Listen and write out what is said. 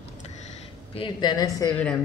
Bir dənə sevirəm.